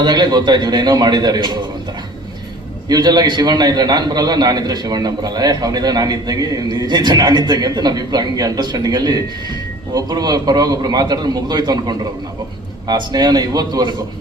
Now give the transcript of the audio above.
ಆದಾಗಲೇ ಗೊತ್ತಾಯ್ತು ಇವ್ರು ಏನೋ ಮಾಡಿದ್ದಾರೆ ಇವರು ಅಂತ. ಯೂಶಲ್ ಆಗಿ ಶಿವಣ್ಣ ಇದ್ರೆ ನಾನು ಬರಲ್ಲ, ನಾನಿದ್ರೆ ಶಿವಣ್ಣ ಬರಲ್ಲ. ಏ ಅವನಿದ್ರೆ ನಾನಿದ್ದಂಗೆ, ನೀನಿದ್ರೆ ನಾನಿದ್ದಂಗೆ ಅಂತ ನಾವಿಬ್ರು ಹಂಗೆ ಅಂಡರ್ಸ್ಟ್ಯಾಂಡಿಂಗಲ್ಲಿ ಒಬ್ಬರು ಪರವಾಗಿ ಒಬ್ರು ಮಾತಾಡಿದ್ರೆ ಮುಗ್ದೋಯ್ತು ಅನ್ಕೊಂಡ್ರು ನಾವು. ಆ ಸ್ನೇಹನ ಇವತ್ತುವರೆಗೂ.